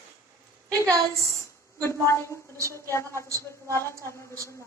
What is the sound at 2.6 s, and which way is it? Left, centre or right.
A woman's voice, left.